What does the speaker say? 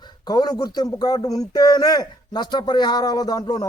కౌలు గుర్తింపు కార్డు ఉంటేనే నష్టపరిహారాల దాంట్లో.